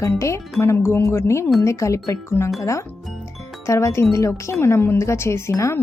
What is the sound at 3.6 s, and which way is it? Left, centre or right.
Speech, left.